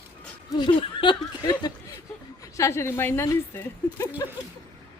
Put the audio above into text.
শাশুড়ি মাইনা নিছে।